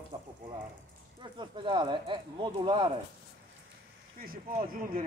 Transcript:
Popolare. Questo ospedale è modulare. Qui si può aggiungere.